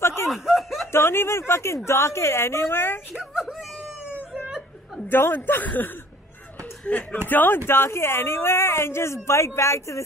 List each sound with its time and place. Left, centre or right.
0.0 s snicker: left
0.3 s snicker: centre
0.9 s speech: left
3.1 s wail: centre
5.1 s a man's voice: left